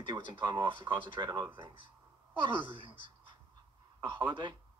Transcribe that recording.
Do with some time off to concentrate on other things. What other things? A holiday?